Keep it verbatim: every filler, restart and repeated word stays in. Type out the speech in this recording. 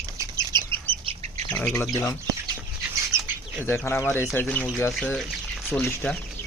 এগুলো দিলাম। যেখানে আমার এই সাইজের মুরগি আছে চল্লিশটা।